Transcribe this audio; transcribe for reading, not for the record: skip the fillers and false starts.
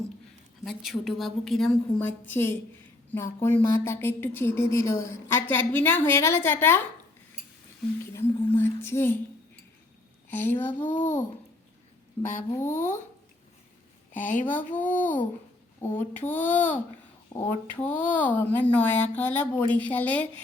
আমার ছোট বাবু কিরাম ঘুমাচ্ছে, নকল মা তাকে একটু চেটে দিল। আর চাটবি না, হয়ে গেল চাটা। কিরাম ঘুমাচ্ছে। এই বাবু, বাবু, এই বাবু, ওঠো ওঠো, আমার নয়াকালা বরিশালের।